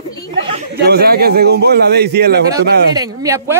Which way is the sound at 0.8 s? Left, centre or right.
Right.